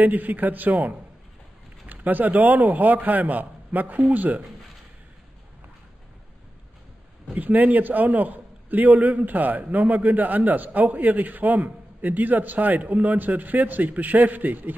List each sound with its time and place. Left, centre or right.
0.0 s a man's voice: right
7.3 s a man's voice: right